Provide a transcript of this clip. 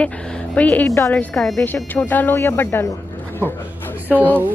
पर ये $8 का है, बेशक छोटा लो या बड़ा लो। सो।